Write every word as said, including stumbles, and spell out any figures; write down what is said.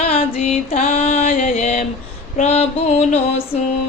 રાજી થાય એમ પ્રભુનો.